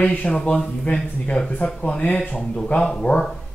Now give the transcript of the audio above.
Of an event니까 그 사건의 정도가 were.